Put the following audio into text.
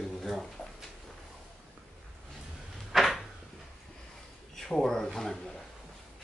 보세요. 초월한 하나님 나라.